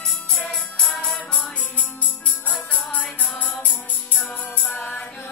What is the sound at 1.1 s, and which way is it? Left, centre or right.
Music, left.